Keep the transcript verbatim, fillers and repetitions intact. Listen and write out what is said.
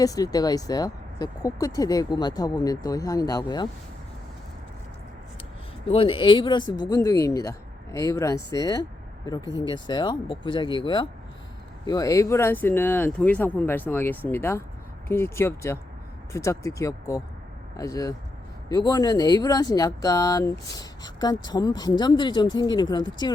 했을 때가 있어요. 그래서 코끝에 대고 맡아보면 또 향이 나고요. 이건 에이브란스 묵은둥이입니다. 에이브란스 이렇게 생겼어요. 목부작이고요. 이거 에이브란스는 동일 상품 발송하겠습니다. 굉장히 귀엽죠. 부착도 귀엽고 아주. 요거는 에이브란스는 약간 약간 점 반점들이 좀 생기는 그런 특징을.